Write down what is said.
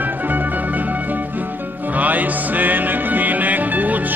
Kraj senkine kuće.